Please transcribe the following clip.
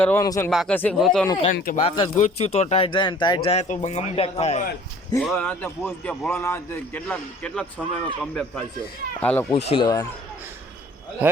કરવાનું છે ને બાકસ એ ગોતવાનું, કારણ કે બાકસ ગોતશું તો ટાઈટ જાય ને ટાઈટ જાય તો કમબેક થાય. ભોળાનાથને પૂછ કે ભોળાનાથ કેટલાક કેટલાક સમયમાં કમબેક થાય છે. હાલો, પૂછી લેવાનું.